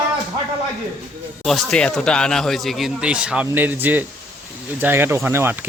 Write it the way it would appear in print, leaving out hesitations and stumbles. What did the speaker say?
কষ্টে এতটা আনা হয়েছে, কিন্তু এই সামনের যে জায়গাটা ওখানেও আটকে।